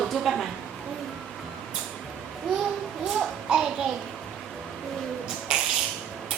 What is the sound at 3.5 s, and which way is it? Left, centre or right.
Speech, centre.